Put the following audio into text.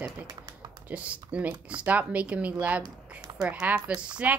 Epic. Just stop making me lag for half a second.